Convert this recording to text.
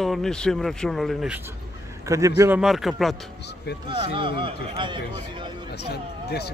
Nisu im računali ništa. Kad je bila marka plata. S 15.000 otišli u penziju, a sad 10.